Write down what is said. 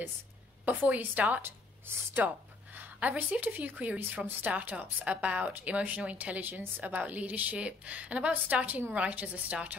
Before you start, stop. I've received a few queries from startups about emotional intelligence, about leadership, and about starting right as a startup.